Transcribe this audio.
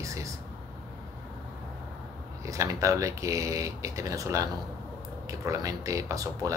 Es lamentable que este venezolano, que probablemente pasó por la